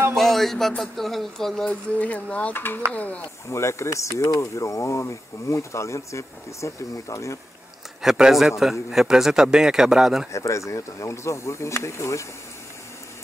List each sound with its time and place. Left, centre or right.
0.1 s speech: centre
2.0 s speech: left
2.5 s speech: left
2.9 s speech: left
3.4 s speech: left
8.0 s a man's voice: centre
10.3 s speech: left